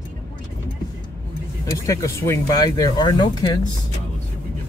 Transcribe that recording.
Let's take a swing by. There are no kids.